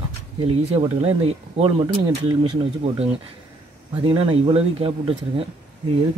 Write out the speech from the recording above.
இதில் ஈஸியாக போட்டுக்கலாம். இந்த ஹோல் மட்டும் நீங்கள் ட்ரில் மிஷின் வச்சு போட்டுக்கோங்க. பார்த்தீங்கன்னா நான் இவ்வளவு கேப் விட்டு வச்சுருக்கேன். இது எதுக்கு?